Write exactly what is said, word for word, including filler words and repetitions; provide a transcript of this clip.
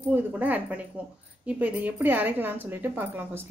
உப்பு இது கூட ஆட் பண்ணிக்குவோம். இப்போ இதை எப்படி அரைக்கலாம்னு சொல்லிட்டு பார்க்கலாம். ஃபஸ்ட்.